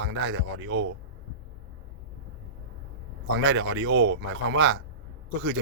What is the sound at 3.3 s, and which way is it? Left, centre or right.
Speech, right.